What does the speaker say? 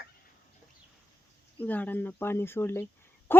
झाडांना पाणी सोडलंय.